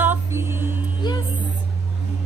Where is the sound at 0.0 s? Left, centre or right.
Centre.